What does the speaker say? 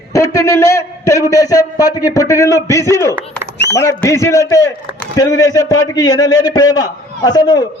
పుట్టినిల్లే తెలుగుదేశం పార్టీకి పుట్టినిల్లు బీసీలు. మన బీసీలు అంటే తెలుగుదేశం పార్టీకి ఎనలేని ప్రేమ. అసలు.